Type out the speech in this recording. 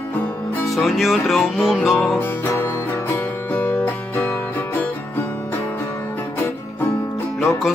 Soñé otro mundo. Lo.